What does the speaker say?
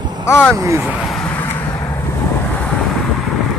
I'm using it.